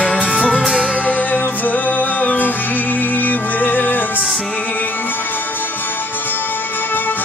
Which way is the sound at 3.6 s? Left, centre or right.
Left.